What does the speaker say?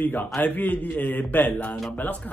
Ai piedi è bella, è una bella scarpa.